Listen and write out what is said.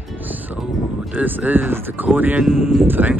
So this is the Korean French.